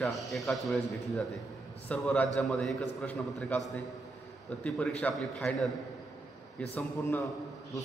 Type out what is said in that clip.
एकाच वेळेस घेतली जाते. सर्व राज्यामध्ये एकच प्रश्नपत्रिका असते, तर ती परीक्षा आपली फायनल हे संपूर्ण.